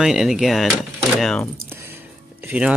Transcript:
And again, you know, if you know